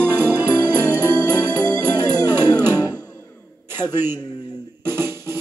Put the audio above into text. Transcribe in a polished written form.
Kevin.